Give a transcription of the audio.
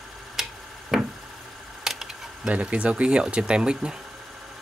Đây là cái dấu ký hiệu trên tay mic nhé.